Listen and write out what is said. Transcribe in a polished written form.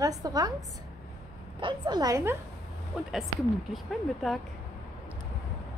Restaurants ganz alleine und esse gemütlich meinen Mittag.